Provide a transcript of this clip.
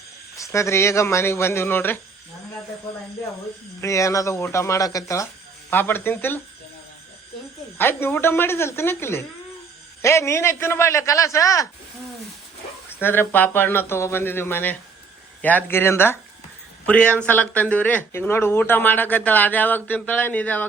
ಸ್ನೇಹಿತರೆ, ಈಗ ಮನೆಗೆ ಬಂದೀವಿ ನೋಡ್ರಿ. ಪ್ರಿಯ ಏನದ ಊಟ ಮಾಡಕತ್ತಾಳ. ಪಾಪಡ್ ತಿಂತಿಲ್ಲ? ಆಯ್ತು, ನೀವು ಊಟ ಮಾಡಿದಲ್ಲ, ತಿನ್ನಕ್ಕಿಲ್ಲ. ಏ, ನೀನೇ ತಿನ್ಬಾಳ್ಲೆ ಕಲಾಸ. ಸ್ನೇಹಿತರೆ, ಪಾಪಡ್ನ ತಗೊಬಂದಿದೀವಿ ಮನೆ ಯಾದಗಿರಿಯಿಂದ. ಪ್ರಿಯ ಅನ್ಸಲಕ್ ತಂದಿವ್ರಿ. ಈಗ ನೋಡಿ, ಊಟ ಮಾಡಕತ್ತಾಳ. ಅದ ಯಾವಾಗ ತಿಂತಾಳೆ, ನೀ ಯಾವಾಗ.